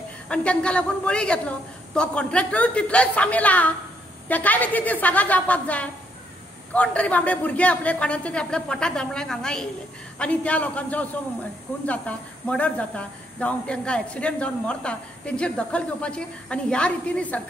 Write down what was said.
आनी तांकां लागून बळी घेतलो. तो कॉन्ट्रॅक्टरूय तितलोच सामील आहा, तेकाय बी ती सगळा जावपाक जाय. कोण तरी बाबडे भुरगे आपले कोणाचे तरी आपल्या पोटा दामणाक हांगा येयले आनी त्या लोकांचो असो खून जाता, मर्डर जाता, जावं तांकां एक्सिडेंट जावन मरता, तेंचेर दखल घेवपाची आनी ह्या रितीन सरकार.